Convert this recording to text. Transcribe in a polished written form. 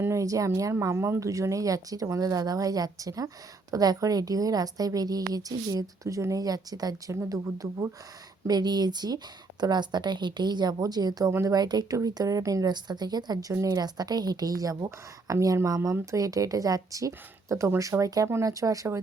এই যে আমি আর মাম্মাম দুজনেই যাচ্ছি, তোমাদের দাদাভাই যাচ্ছে না। তো দেখো রেডি হয়ে রাস্তায় বেরিয়ে গেছি, যেহেতু দুজনেই যাচ্ছি তার জন্য দুপুর দুপুর বেরিয়েছি। তো রাস্তাটা হেঁটেই যাব, যেহেতু আমাদের বাড়িটা একটু ভিতরের মেন রাস্তা থেকে, তার জন্য এই রাস্তাটায় হেঁটেই যাব। আমি আর মামাম তো হেঁটে হেঁটে যাচ্ছি। তো তোমরা সবাই কেমন আছো? আশা করি।